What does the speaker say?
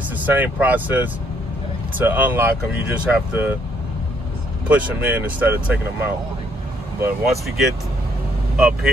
It's the same process to unlock them. You just have to push them in instead of taking them out. But once we get up here,